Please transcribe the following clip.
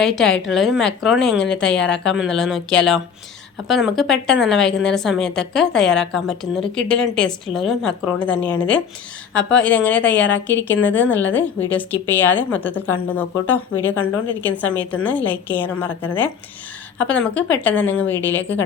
ആയിട്ടുള്ളൊരു മക്രോണി എങ്ങനെ തയ്യാറാക്കാം എന്നുള്ളത് നോക്കിയാലോ. അപ്പോൾ നമുക്ക് പെട്ടെന്ന് തന്നെ വൈകുന്നേര സമയത്തൊക്കെ തയ്യാറാക്കാൻ പറ്റുന്നൊരു കിടിലൻ ടേസ്റ്റുള്ളൊരു മക്രോണി തന്നെയാണിത്. അപ്പോൾ ഇതെങ്ങനെ തയ്യാറാക്കിയിരിക്കുന്നത് എന്നുള്ളത് വീഡിയോ സ്കിപ്പ് ചെയ്യാതെ മൊത്തത്തിൽ കണ്ടു നോക്കൂ കേട്ടോ. വീഡിയോ കണ്ടുകൊണ്ടിരിക്കുന്ന സമയത്തൊന്ന് ലൈക്ക് ചെയ്യാനും മറക്കരുത്. അപ്പോൾ നമുക്ക് പെട്ടെന്ന് തന്നെ വീഡിയോയിലേക്ക്.